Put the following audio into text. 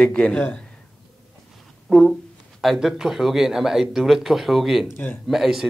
Degani dhul ay dad ka xoogeen ama ay dawlad ka xoogeen ma aysan.